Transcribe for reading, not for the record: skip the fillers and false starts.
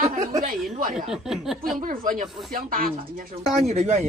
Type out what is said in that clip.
他有原因着的，不用不是说你不想打他，你是打你的原因。